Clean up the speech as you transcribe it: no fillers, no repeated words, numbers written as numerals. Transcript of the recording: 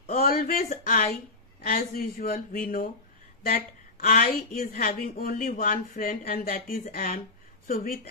Always I, as usual, we know that I is having only one friend and that is am. So with